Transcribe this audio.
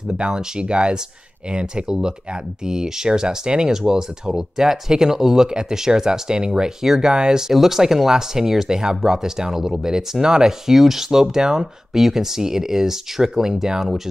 To the balance sheet, guys, and take a look at the shares outstanding as well as the total debt. Taking a look at the shares outstanding right here, guys, it looks like in the last 10 years they have brought this down a little bit. It's not a huge slope down, but you can see it is trickling down, which is